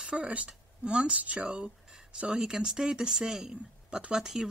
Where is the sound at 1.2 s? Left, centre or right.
Right.